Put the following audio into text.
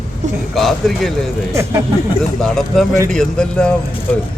കാത്തിരിക്കല്ലേ ഇത്? ഇത് നടത്താൻ വേണ്ടി എന്തെല്ലാം.